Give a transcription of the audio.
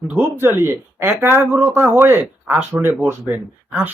ধূপ জ্বালিয়ে একাগ্রতা হয়ে আসনে বসবেন।